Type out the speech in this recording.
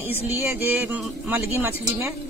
इसलिए जे मलगी मछली में।